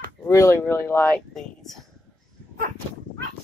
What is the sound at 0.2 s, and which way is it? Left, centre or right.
Speech, left.